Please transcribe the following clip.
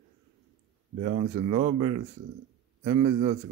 Barnes and Nobles, Amazon.